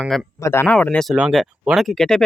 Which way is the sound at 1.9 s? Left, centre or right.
Centre.